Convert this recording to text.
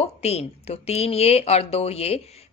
3, तो 3 ये और 2 ये।